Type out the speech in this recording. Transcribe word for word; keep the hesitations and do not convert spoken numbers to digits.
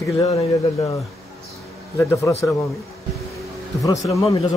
الآن إلى الدفرنس الامامي. الدفرنس الامامي لازم.